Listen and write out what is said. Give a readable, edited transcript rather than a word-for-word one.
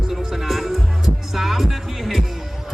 สนุกสนาน 3 นาทีแห่ง